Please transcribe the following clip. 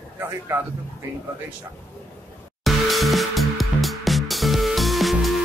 É o recado que eu tenho para deixar.